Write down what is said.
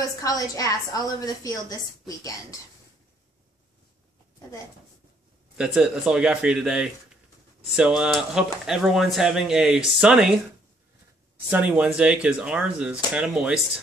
College ass all over the field this weekend. That's it. That's it. That's all we got for you today. So, hope everyone's having a sunny, sunny Wednesday, because ours is kind of moist.